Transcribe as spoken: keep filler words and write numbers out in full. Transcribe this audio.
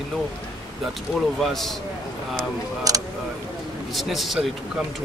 Know that all of us, um, uh, uh, it's necessary to come to.